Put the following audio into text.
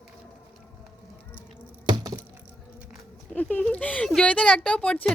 জয়িতার একটাও পড়ছে।